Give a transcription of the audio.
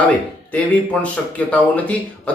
આવે તેવી પણ શક્યતાઓ નથી.